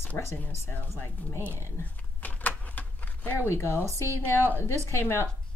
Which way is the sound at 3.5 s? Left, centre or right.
Left.